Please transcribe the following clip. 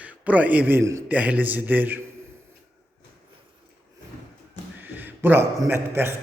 Bura evin dəhlizidir. Bura mətbəxdir.